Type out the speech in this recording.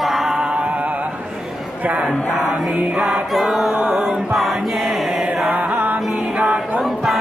Canta, amiga compañera, amiga compañera.